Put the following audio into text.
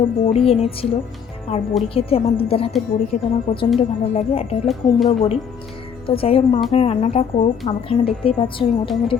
বড়ি এনেছিল, আর বড়ি খেতে আমার দিদার হাতের বড়ি খেতে আমার প্রচণ্ড ভালো লাগে। এটা হলো কুমড়ো বড়ি। তো যাই হোক, মা ওখানে রান্নাটা করুক। ওখানে দেখতেই পাচ্ছ আমি মোটামুটি।